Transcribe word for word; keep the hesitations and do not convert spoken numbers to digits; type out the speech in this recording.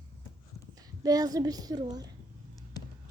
Beyazlı bir sürü var.